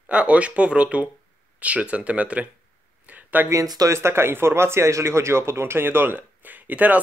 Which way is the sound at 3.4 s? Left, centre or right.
Right.